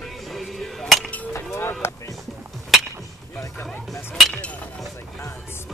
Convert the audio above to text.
But I kept like messing with it, and I was like, nah, it's.